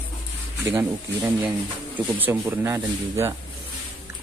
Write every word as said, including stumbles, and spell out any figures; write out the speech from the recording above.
Dengan ukiran yang cukup sempurna dan juga.